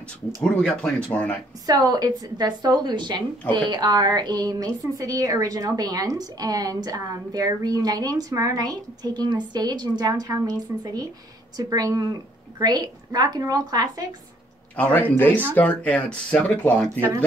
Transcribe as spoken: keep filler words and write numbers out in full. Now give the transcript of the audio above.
Who do we got playing tomorrow night? So it's The Solution. Okay. They are a Mason City original band, and um, they're reuniting tomorrow night, taking the stage in downtown Mason City to bring great rock and roll classics. All right, and they start at seven o'clock. The Seven.